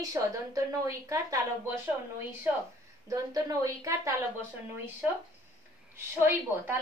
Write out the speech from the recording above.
দন্ত ন ঐকার তালব্যশ নৈশ, দন্ত ন ঐকার তালব্যশ নৈশ। শৈব।